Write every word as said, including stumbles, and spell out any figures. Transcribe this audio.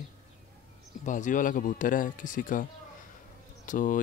बाजी वाला कबूतर है किसी का, तो।